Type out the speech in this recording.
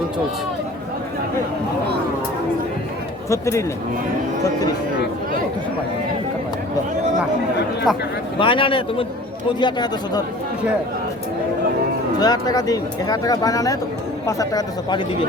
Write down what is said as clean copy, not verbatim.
চলছে। 36 নে, 36। বায়না নে, তুমি 25,000 টাকা দিছো, ধর। 6,000 টাকা দিন, 1,000 টাকা বায়না নে, তো 5,000 টাকা দিছো, পাড়ি দিবে।